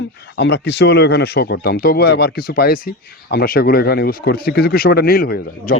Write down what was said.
আমরা কিছু হলেও এখানে শো করতাম, তবুও আবার কিছু পাইছি, আমরা সেগুলো এখানে ইউজ করছি। কিছু কিছু সময় এটা নীল হয়ে যায়।